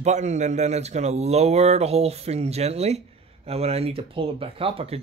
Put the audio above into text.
Button, and then it's going to lower the whole thing gently. And when I need to pull it back up, I could